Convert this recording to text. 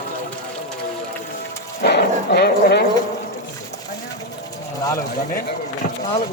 నాలుగు.